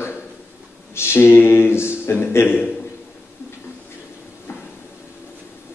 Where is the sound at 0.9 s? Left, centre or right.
Left.